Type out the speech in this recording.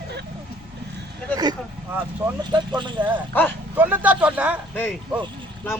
சொன்னதான் சொன்னுங்க. சொன்னதான் சொன்னேன். டேய், நான்.